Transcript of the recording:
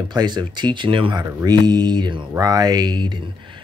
In place of teaching them how to read and write and